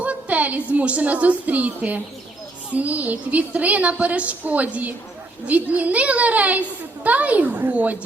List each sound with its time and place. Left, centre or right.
0.0 s a woman's voice: centre